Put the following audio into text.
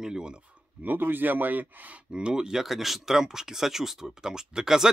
Миллионов. Ну, друзья мои, ну, я, конечно, Трампушке сочувствую, потому что доказать